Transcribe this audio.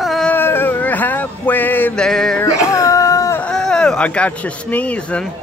Oh, we're halfway there. Oh, I got you sneezing.